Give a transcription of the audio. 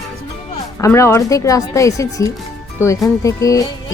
আমরা অর্ধেক রাস্তা এসেছি, তো এখান থেকে।